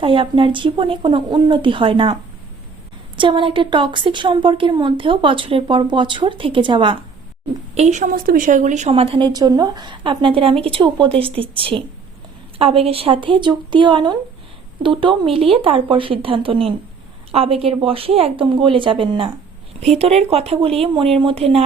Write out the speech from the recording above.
তাই আপনার জীবনে কোনো উন্নতি হয় না। যেমন একটা টক্সিক সম্পর্কের মধ্যেও বছরের পর বছর থেকে যাওয়া। এই সমস্ত বিষয়গুলি সমাধানের জন্য আপনাদের আমি কিছু উপদেশ দিচ্ছি। আবেগের সাথে যুক্তিও আনুন, দুটো মিলিয়ে তারপর সিদ্ধান্ত নিন। আবেগের বশে একদম গলে যাবেন না। ভেতরের কথাগুলি মনের মধ্যে না।